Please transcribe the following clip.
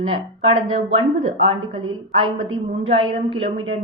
கடந்த 9 ஆண்டுகளில் 53,000 கிலோமீட்டர்.